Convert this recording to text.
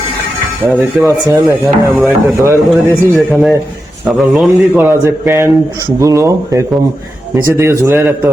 দেখতে পাচ্ছেন এখানে আমরা একটা ড্রয়ার করে দিয়েছি, যেখানে আপনার লন্ড্রি করা যে প্যান্ট গুলো এরকম নিচের দিকে ঝুলিয়ে রাখতে।